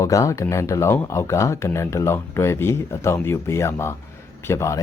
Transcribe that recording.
ကဂဏန်းတစ်လုံးအောက်ကဂဏန်းတစ်လုံးတွဲပြီးအသုံးပြုပေးရမှာဖြစ်ပါတယ်။